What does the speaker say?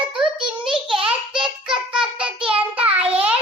ಅದು ತಿನ್ನಿಕ್ಕೆ ಎಷ್ಟೆಷ್ಟ್ ಗೊತ್ತಾಗ್ತತಿ ಅಂತ.